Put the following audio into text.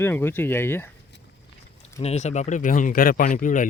ઘૂસી જાય છે, એના હિસાબે આપણે ભેહું ઘરે પાણી પીવડાવી.